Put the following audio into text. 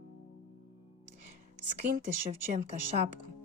Скиньте з Шевченка шапку.